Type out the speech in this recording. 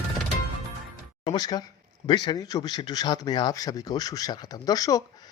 নমস্কার, বিরসানি 24x7 में आप सभी को সুস্বাগতম। দর্শক,